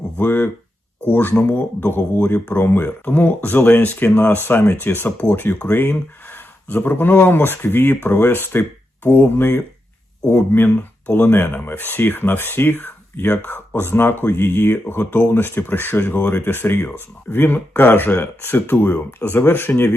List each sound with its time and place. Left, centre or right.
0.2 s speech: left